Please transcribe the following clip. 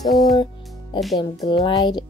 Let them glide.